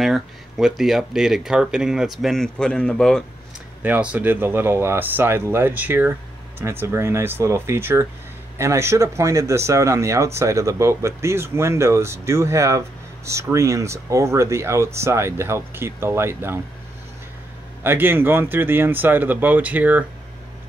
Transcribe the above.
There with the updated carpeting that's been put in the boat. They also did the little side ledge here. That's a very nice little feature. And I should have pointed this out on the outside of the boat, but these windows do have screens over the outside to help keep the light down. Again, going through the inside of the boat here,